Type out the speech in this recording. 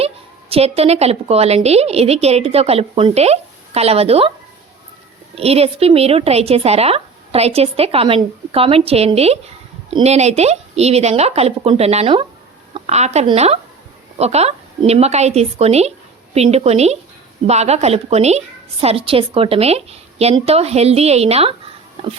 చేత్తోనే కలుపుకోవాలండి. ఇది గెరిటితో కలుపుకుంటే కలవదు. ఈ రెసిపీ మీరు ట్రై చేశారా? ట్రై చేస్తే కామెంట్ చేయండి. నేనైతే ఈ విధంగా కలుపుకుంటున్నాను. ఆఖరిన ఒక నిమ్మకాయ తీసుకొని పిండుకొని బాగా కలుపుకొని సర్వ్ చేసుకోవటమే. ఎంతో హెల్దీ అయిన.